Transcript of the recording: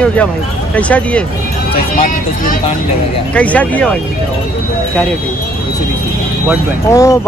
हो गया भाई, कैसा दिए? अच्छा, स्मार्ट तो उसमें दुकान नहीं लगा क्या? कैसा दिए भाई? क्या रेट है? 120। 120। ओ।